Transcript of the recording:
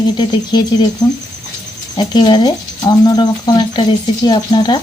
কেটে দেখিয়েছি, দেখুন একেবারে অন্যরকম একটা রেসিপি। আপনারা।